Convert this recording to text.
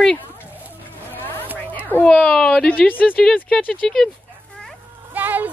Whoa, did your sister just catch a chicken?